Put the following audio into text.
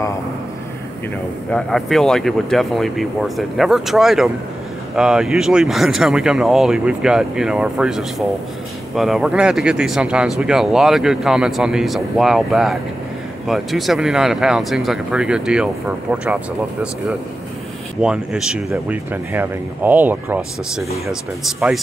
You know, I feel like it would definitely be worth it. Never tried them. Usually by the time we come to Aldi, we've got, you know, our freezers full. But we're gonna have to get these sometimes. We got a lot of good comments on these a while back. But $2.79 a pound seems like a pretty good deal for pork chops that look this good. One issue that we've been having all across the city has been spice.